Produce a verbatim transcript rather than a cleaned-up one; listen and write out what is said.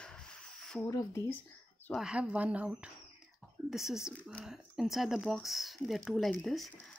Four of these, so I have one out. This is uh, inside the box, there are two like this.